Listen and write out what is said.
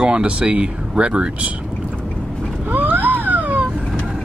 Going to see Red Roots.